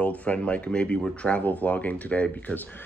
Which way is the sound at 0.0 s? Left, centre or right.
Centre.